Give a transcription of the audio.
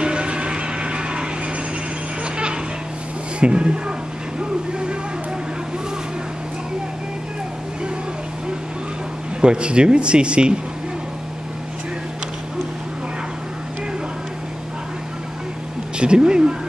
What you doing, Cece? What you doing?